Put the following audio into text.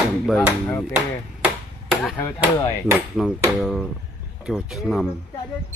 ដើម្បី ធ្វើធ្វើហើយ នៅក្នុងពេលចូលឆ្នាំ។